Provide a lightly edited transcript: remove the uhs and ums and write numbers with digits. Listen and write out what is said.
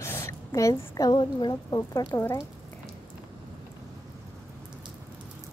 Guys इसका बहुत बड़ा पोपट हो रहा है।